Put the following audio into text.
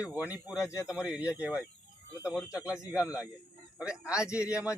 વણીપુરા જે તમારો એરિયા કહેવાય અને તમારું ચકલાસી ગામ લાગે. હવે આ જે એરિયામાં.